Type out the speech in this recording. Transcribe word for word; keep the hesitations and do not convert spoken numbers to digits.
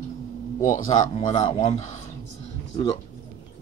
What's happened with that one? We've got.